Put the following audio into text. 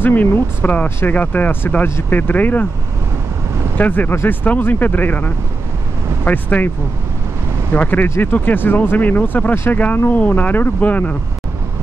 Minutos para chegar até a cidade de Pedreira. Quer dizer, nós já estamos em Pedreira, né? Faz tempo. Eu acredito que esses 11 minutos é para chegar na área urbana.